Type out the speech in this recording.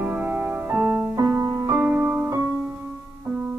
(no speech)